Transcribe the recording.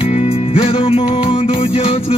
Ver o mundo de outro.